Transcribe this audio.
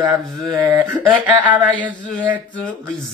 Ap jwe, e a pa gen jwèt tou.